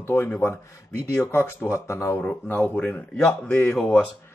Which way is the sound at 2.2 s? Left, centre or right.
Left.